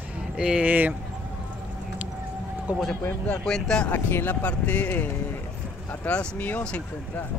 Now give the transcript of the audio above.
Como se pueden dar cuenta, aquí en la parte atrás mío se encuentra.